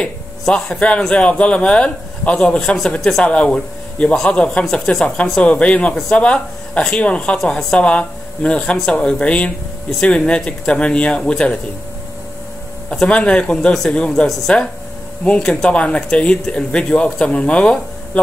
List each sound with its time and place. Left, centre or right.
0.0 s speech: centre
12.9 s speech: centre